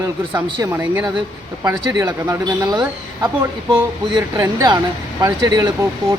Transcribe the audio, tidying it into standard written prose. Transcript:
ആളുകൾക്കൊരു സംശയമാണ് എങ്ങനെ അത് പഴച്ചെടികളൊക്കെ നടുമെന്നുള്ളത്. അപ്പോൾ ഇപ്പോൾ പുതിയൊരു ട്രെൻഡാണ് പഴച്ചെടികൾ ഇപ്പോൾ.